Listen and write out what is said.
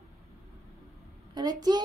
그랬지?